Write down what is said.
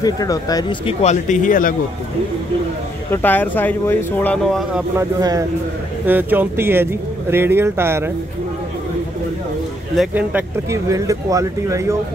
Fitted होता है जी, इसकी क्वालिटी ही अलग होती है। तो टायर साइज वही 16 9 अपना जो है 34 है जी, रेडियल टायर है। लेकिन ट्रैक्टर की बिल्ड क्वालिटी भाई वो।